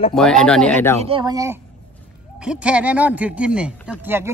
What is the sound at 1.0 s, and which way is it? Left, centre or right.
Speech, centre.